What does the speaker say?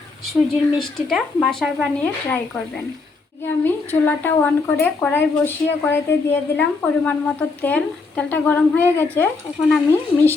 সুজির মিষ্টিটা বাসায় বানিয়ে ট্রাই করবেন। আমি চুলাটা অন করে কড়াই বসিয়ে কড়াইতে দিয়ে দিলাম পরিমাণ মতো তেল। তেলটা গরম হয়ে গেছে। এখন আমি মিষ্টি।